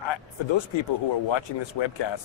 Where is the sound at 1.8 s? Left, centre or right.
Left.